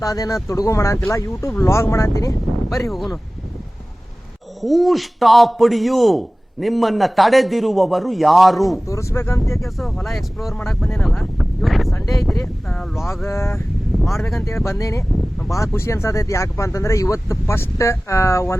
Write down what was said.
ಅದೇನ ತುಡುಗು ಮಾಡಂತಿಲ್ಲ, YouTube vlog ಮಾಡಂತೀನಿ. ಬರ್ರಿ ಹೋಗುನು. Who stopped you? ನಿಮ್ಮನ್ನ ತಡೆದಿರುವವರು ಯಾರು? ತೋರಿಸ್ಬೇಕಂತ ಕೆಲಸ ಹೊಲ ಎಕ್ಸ್ಪ್ಲೋರ್ ಮಾಡಕ್ ಬಂದೇನಲ್ಲ. ಇವತ್ತು ಸಂಡೇ ಐತ್ರಿ, ವ್ಲಾಗ್ ಮಾಡ್ಬೇಕಂತೇಳಿ ಬಂದೇನಿ. ಭಾಳ ಖುಷಿ ಅನ್ಸತೈತಿ. ಯಾಕಪ್ಪ ಅಂತಂದ್ರೆ ಇವತ್ತು ಫಸ್ಟ್.